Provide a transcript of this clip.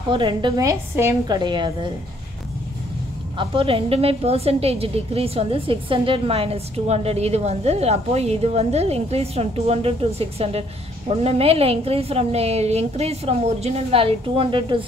அப்போது ரெண்டுமே சேம் கிடையாது. அப்போது ரெண்டுமே பர்சன்டேஜ் டிக்ரீஸ் வந்து 600 minus 200. இது வந்து அப்போது இது வந்து increase from 200 to 600 ஒன்றுமே இல்லை. Increase from original value 200 to.